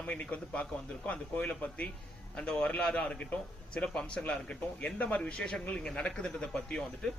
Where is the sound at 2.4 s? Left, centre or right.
Centre.